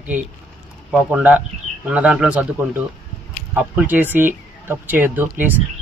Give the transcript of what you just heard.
పోకుండా ఉన్న దాంట్లో సర్దుకుంటూ అప్పులు చేసి తప్పు చేయొద్దు ప్లీజ్.